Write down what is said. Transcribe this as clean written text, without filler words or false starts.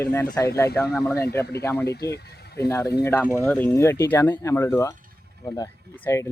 ഇടുന്നതിന്റെ സൈഡിലായിട്ടാണ് നമ്മൾ ഞണ്ടിനെ പിടിക്കാൻ വേണ്ടിയിട്ട് പിന്നെ റിങ് ഇടാൻ പോകുന്നത്. റിങ് കെട്ടിയിട്ടാണ് നമ്മളിടുക. അപ്പോൾ എന്താ ഈ സൈഡിൽ.